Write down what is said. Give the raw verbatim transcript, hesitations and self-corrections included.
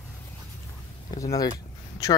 There's another charge.